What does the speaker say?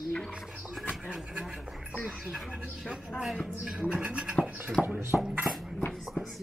Что интересно?